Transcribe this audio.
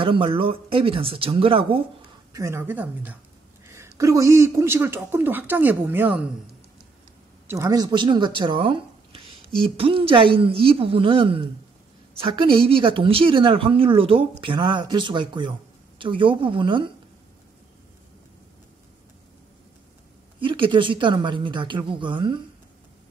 다른 말로 evidence, 증거라고 표현하기도 합니다. 그리고 이 공식을 조금 더 확장해 보면 화면에서 보시는 것처럼 이 분자인 이 부분은 사건 A, B가 동시에 일어날 확률로도 변화될 수가 있고요. 이 부분은 이렇게 될 수 있다는 말입니다. 결국은.